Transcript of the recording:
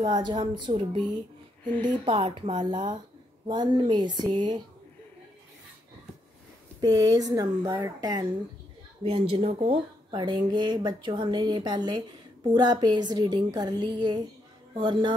आज हम सुरभि हिंदी पाठमाला 1 में से पेज नंबर 10 व्यंजनों को पढ़ेंगे। बच्चों, हमने ये पहले पूरा पेज रीडिंग कर लिए और न।